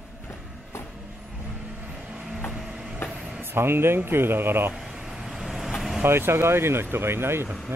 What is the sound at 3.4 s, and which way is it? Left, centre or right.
Speech, right.